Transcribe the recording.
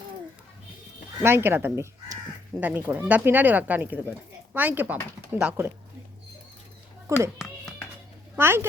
வாங்கிக்கிறா தம்பி. இந்த நீ கொடு. இந்த பின்னாடி ஒரு அக்கா நிற்கிது பாரு. வாங்கிக்க பாப்பா. இந்தா கொடு கொடு, வாங்கிக்க.